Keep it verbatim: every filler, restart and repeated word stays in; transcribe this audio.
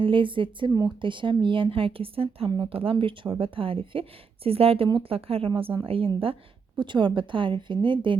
Lezzeti muhteşem, yiyen herkesten tam not alan bir çorba tarifi. Sizler de mutlaka Ramazan ayında bu çorba tarifini deneyin.